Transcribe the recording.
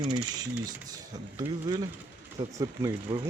1,6 дизель, це цепний двигун.